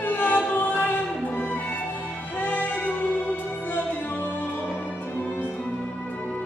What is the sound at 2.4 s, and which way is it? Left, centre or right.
Music, left.